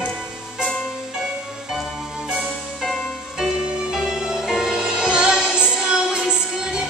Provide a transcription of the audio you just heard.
Luck is always good.